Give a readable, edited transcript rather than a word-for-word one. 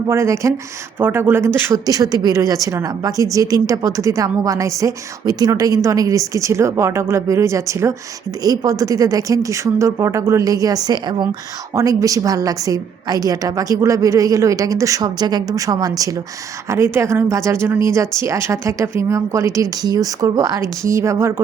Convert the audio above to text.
পরে দেখেন পরোটাগুলো কিন্তু সত্যি সত্যি বেরোয় যাচ্ছিল না। বাকি যে তিনটা পদ্ধতিতে আম্মু বানাইছে ওই তিনটাই কিন্তু অনেক রিস্কি ছিল, পরোটাগুলো বেরোয় যাচ্ছিল। কিন্তু এই পদ্ধতিতে দেখেন কি সুন্দর পরোটাগুলো লেগে আছে এবং অনেক বেশি ভাল লাগছে এই আইডিয়াটা। বাকিগুলো বেরোয় গেলেও এটা কিন্তু সব জায়গায় একদম সমান ছিল। আর এই তো এখন আমি ভাজার জন্য নিয়ে যাচ্ছি, আর সাথে একটা প্রিমিয়াম কোয়ালিটির ঘি ইউজ করব। আর ঘি ব্যবহার।